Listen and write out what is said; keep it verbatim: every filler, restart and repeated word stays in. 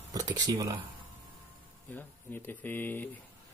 Proteksi lah. Ya, ini T V.